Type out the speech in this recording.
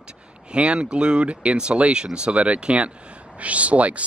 Hand glued insulation so that it can't like